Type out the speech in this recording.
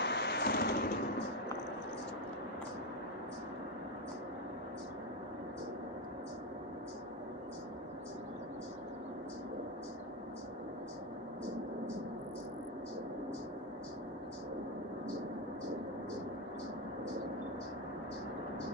(no speech)